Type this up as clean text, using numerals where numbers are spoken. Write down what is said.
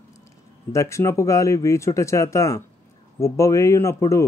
దక్షిణపు గాలి వీచుట చేత ఉబ్బవేయునప్పుడు.